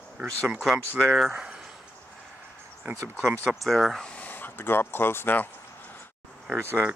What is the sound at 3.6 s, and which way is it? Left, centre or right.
Speech, centre.